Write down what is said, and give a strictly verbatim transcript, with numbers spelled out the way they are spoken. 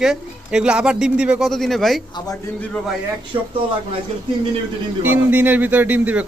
এগুলো আবার ডিম দিবে কতদিনে ভাই? আবার ডিম দিবে ভাই, এক সপ্তাহ লাগবে না, আজকাল তিন দিনের ভিতরে ডিম দিবে। তিন দিনের ভিতরে ডিম দিবে।